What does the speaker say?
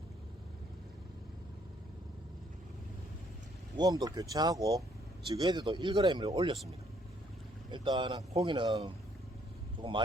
웜도 교체하고 지그헤드도 1g을 올렸습니다. 일단은 고기는 조금 많이.